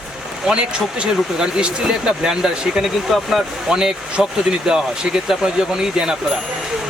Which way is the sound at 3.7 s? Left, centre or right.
Centre.